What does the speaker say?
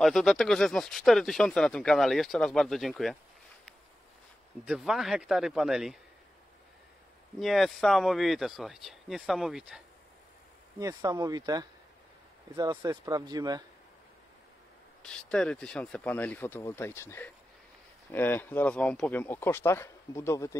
Ale to dlatego, że jest nas 4000 na tym kanale. Jeszcze raz bardzo dziękuję. 2 hektary paneli. Niesamowite, słuchajcie. Niesamowite. Niesamowite. I zaraz sobie sprawdzimy. 4000 paneli fotowoltaicznych. Zaraz Wam opowiem o kosztach budowy tej